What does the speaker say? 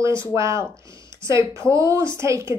As well. So pause, take a